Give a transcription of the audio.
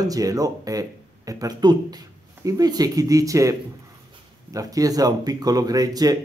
Vangelo è per tutti. Invece chi dice la Chiesa è un piccolo gregge,